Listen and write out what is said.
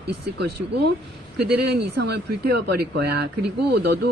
있을 것이고 그들은 이 성을 불태워 버릴 거야. 그리고 너도.